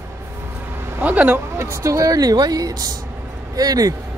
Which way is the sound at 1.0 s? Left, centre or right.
Right.